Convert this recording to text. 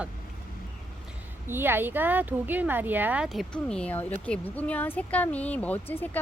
이 아이가 독일 마리아 대품이에요. 이렇게 묵으면 색감이 멋진 색감.